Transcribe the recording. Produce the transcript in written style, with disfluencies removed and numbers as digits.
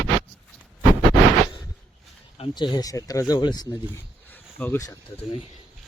आमच्या ह्या क्षेत्राजवळच नदी बघू शकता तुम्ही.